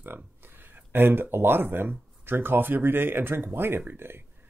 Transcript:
Them. And a lot of them drink coffee every day and drink wine every day.